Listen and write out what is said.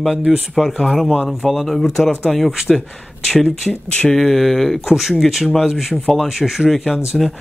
Ben diyor süper kahramanım falan. Öbür taraftan yok işte çelik şey kurşun geçirmezmişim falan, şaşırıyor kendisine.